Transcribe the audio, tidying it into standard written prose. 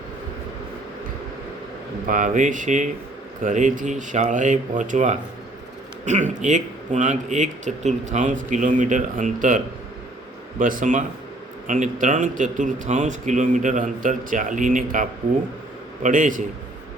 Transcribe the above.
ભાવેશે ઘરેથી શાળાએ પહોંચવા 1.1 કિલોમીટર અંતર બસમાં અને 3/4 કિલોમીટર અંતર ચાલીને કાપવું પડે છે.